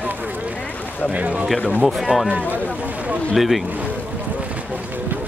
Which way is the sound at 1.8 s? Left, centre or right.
Centre.